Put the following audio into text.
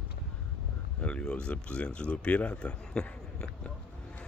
Ali os aposentos do pirata.